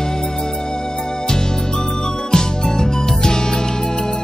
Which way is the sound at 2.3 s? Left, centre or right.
Centre.